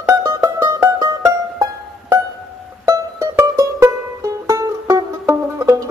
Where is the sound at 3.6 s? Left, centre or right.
Right.